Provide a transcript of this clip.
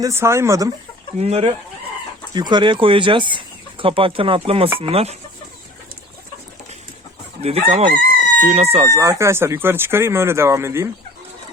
Saymadım. Bunları yukarıya koyacağız. Kapaktan atlamasınlar dedik ama bu kutuyu nasıl alacağız? Arkadaşlar, yukarı çıkarayım, öyle devam edeyim.